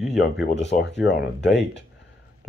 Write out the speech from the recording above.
You young people just look like you're on a date.